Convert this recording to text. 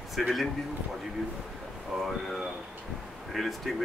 Civilian भी हूँ, फौजी भी हूँ और रियलिस्टिक।